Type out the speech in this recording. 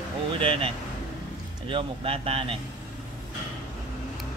USD này, vô mục data này.